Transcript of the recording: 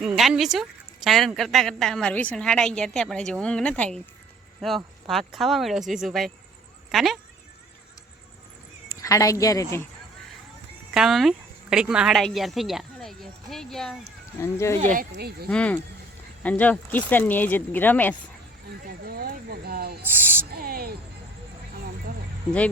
ગાન વિશુ જાગરણ કરતા કરતા અમારે વિશુને 11:30 થયા, પણ હજી ઊંઘ નથી આવી. જો ભાગ ખાવા મળ્યો છે વિશુભાઈ. કાને 11:30 તે કા મમ્મી? ઘડીકમાં 11:30 થઈ ગયા. થઈ ગયા. અને જો અને જો કિશનની એજ રમેશ. જય.